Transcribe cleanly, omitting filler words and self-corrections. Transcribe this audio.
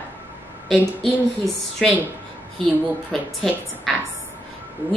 And in his strength, he will protect us.